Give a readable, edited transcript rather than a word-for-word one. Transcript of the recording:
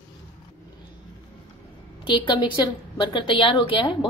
Cake का mixture बनकर तैयार हो गया है।